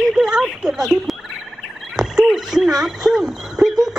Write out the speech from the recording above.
Igel aufgeweckt. Du Schnarchen, Pitti.